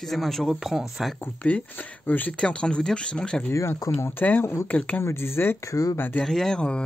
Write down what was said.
Excusez-moi, je reprends, ça a coupé. J'étais en train de vous dire justement que j'avais eu un commentaire où quelqu'un me disait que derrière